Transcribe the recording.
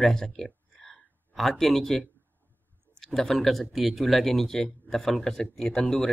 रह सके। आग के नीचे दफन कर सकती है, चूल्हा के नीचे दफन कर सकती है, तंदूर।